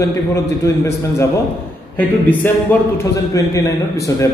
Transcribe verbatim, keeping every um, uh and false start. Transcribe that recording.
Twenty ফ'ৰত যিটো investment যাব, সেইটো December two thousand twenty নাইনৰ পিছতহে।